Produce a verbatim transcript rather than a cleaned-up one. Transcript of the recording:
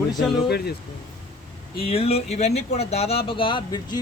గుడిసెలు, ఈ ఇళ్ళు ఇవన్నీ కూడా దాదాపుగా బ్రిడ్జి.